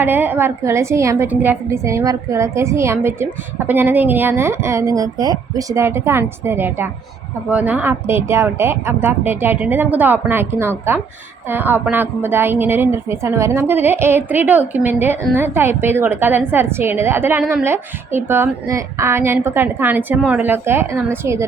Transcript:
വർക്കുകൾ ചെയ്യാൻ പറ്റും, ഗ്രാഫിക് ഡിസൈനിങ് വർക്കുകളൊക്കെ ചെയ്യാൻ പറ്റും. അപ്പോൾ ഞാനത് എങ്ങനെയാണെന്ന് നിങ്ങൾക്ക് വിശദമായിട്ട് കാണിച്ചു തരാം കേട്ടോ. അപ്പോൾ ഒന്ന് അപ്ഡേറ്റ് ആവട്ടെ. അപ്പോൾ അത് അപ്ഡേറ്റ് ആയിട്ടുണ്ട്. നമുക്കിത് ഓപ്പൺ ആക്കി നോക്കാം. ഓപ്പൺ ആക്കുമ്പോൾ ഇതാ ഇങ്ങനെ ഒരു ഇന്റർഫേസാണ് വരുന്നത്. നമുക്കിതിൽ A3 document എന്ന് ടൈപ്പ് ചെയ്ത് കൊടുക്കുക. അതാണ് സെർച്ച് ചെയ്യേണ്ടത്. അതിലാണ് നമ്മൾ ഇപ്പം ഞാനിപ്പോൾ കാണിച്ച മോഡലൊക്കെ നമ്മൾ ചെയ്ത്.